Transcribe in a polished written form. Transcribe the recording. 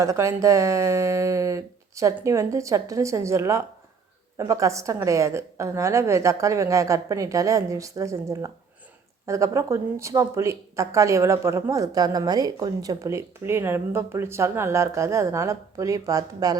அதுக்கு இந்த சட்னி வந்து சட்டுன்னு செஞ்சிடலாம், ரொம்ப கஷ்டம் கிடையாது. அதனால் தக்காளி வெங்காயம் கட் பண்ணிட்டாலே 5 நிமிஷத்தில் செஞ்சிடலாம். அதுக்கப்புறம் கொஞ்சமாக புளி, தக்காளி எவ்வளோ போடுறோமோ அதுக்கு தகுந்த மாதிரி கொஞ்சம் புளி. புளி ரொம்ப புளிச்சாலும் நல்லா இருக்காது. அதனால் புளியை பார்த்து பேலன்ஸ்.